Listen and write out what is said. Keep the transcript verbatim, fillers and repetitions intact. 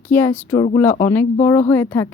কিয়া স্টোরগুলো অনেক বড় হয়ে থাকে।